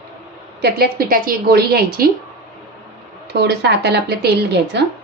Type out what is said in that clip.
त्यातल्याच पिठाची एक गोळी घ्यायची, थोडंसं हाताला आपलं तेल घ्यायचं.